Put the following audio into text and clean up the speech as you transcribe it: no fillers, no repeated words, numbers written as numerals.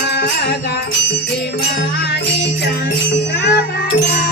भीम आणि चंद्रभागा.